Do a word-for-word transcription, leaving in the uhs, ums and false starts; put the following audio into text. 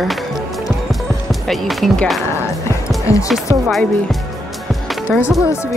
That you can get, and it's just so vibey. There's a Louis.